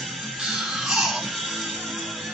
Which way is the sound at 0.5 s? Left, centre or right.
Centre.